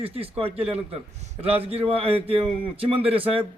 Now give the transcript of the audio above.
30 केल्यानंतर राजगीर ते चिमंदरे साहेब.